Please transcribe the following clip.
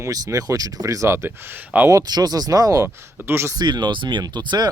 Чомусь не хочуть врізати. А от що зазнало дуже сильно змін, то це.